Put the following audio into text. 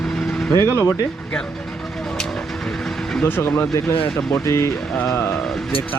হয়ে গেল বটি? গেল। দর্শক, আপনারা দেখলেন একটা বটি যে।